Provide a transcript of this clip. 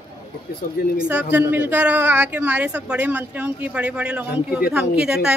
कितने सब जन? सब जन मिलकर आके मारे, सब बड़े मंत्रियों की, बड़े बड़े लोगों की वो धमकी देता है।